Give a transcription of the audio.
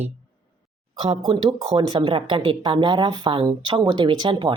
ขอบคุณทุกคนสำหรับการติดตามและรับฟังช่อง Motivation